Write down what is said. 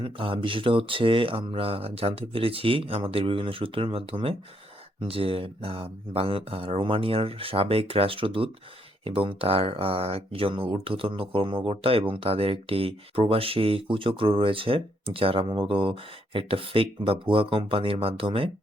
বিষয়টা হচ্ছে আমরা জানতে পেরেছি আমাদের বিভিন্ন সূত্রের মাধ্যমে যে রোমানিয়ার সাবেক রাষ্ট্রদূত এবং তার একজন ঊর্ধ্বতন কর্মকর্তা এবং তাদের একটি প্রবাসী কুচক্র রয়েছে, যারা মূলত একটা ফেক বা ভুয়া কোম্পানির মাধ্যমে।